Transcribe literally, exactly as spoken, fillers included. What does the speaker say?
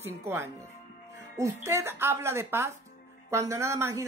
Cinco años. Usted habla de paz cuando nada más y